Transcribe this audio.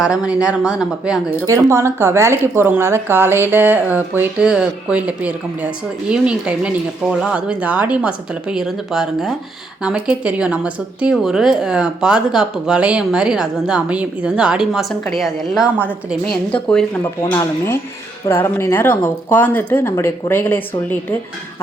அரை மணி நேரமாவது நம்ம போய் அங்கே இருக்கும். பெரும்பாலும் வேலைக்கு போகிறவங்களால காலையில் போயிட்டு கோயிலில் போய் இருக்க முடியாது. ஸோ ஈவினிங் டைமில் நீங்கள் போகலாம். அதுவும் இந்த ஆடி மாதத்தில் போய் இருந்து பாருங்கள், நமக்கே தெரியும் நம்ம சுற்றி ஒரு பாதுகாப்பு வளையம் மாதிரி அது வந்து அமையும். இது வந்து ஆடி மாதம் கிடையாது, எல்லா மாதத்துலேயுமே எந்த கோயிலுக்கு நம்ம போனாலுமே ஒரு அரை மணி நேரம் அங்கே உட்காந்துட்டு நம்மளுடைய குறைகளை சொல்லிவிட்டு.